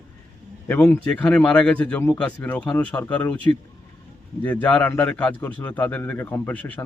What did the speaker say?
এবং যেখানে মারা গেছে জম্মু কাশ্মীর, ওখানেও সরকারের উচিত যে যার আন্ডারে কাজ করছিল তাদেরকে কম্পেনসেশন।